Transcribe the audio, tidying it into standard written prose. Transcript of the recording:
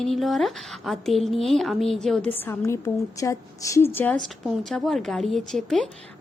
নিল ওরা। আর তেল নিয়েই আমি এই যে ওদের সামনে পৌঁছাচ্ছি, জাস্ট পৌঁছাবো আর গাড়িয়ে চেপে।